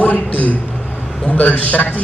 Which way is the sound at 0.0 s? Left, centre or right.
Left.